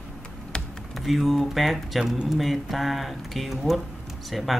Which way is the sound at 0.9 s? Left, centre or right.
Centre.